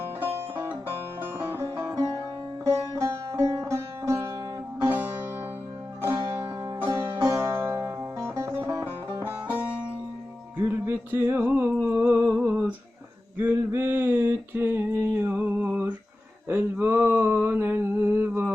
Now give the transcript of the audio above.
Gül bitiyor, gül bitiyor, elvan elvan.